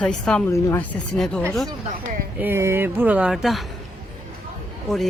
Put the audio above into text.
İstanbul Üniversitesi'ne doğru. Buralarda oraya.